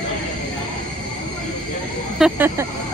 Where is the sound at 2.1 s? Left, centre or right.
Centre.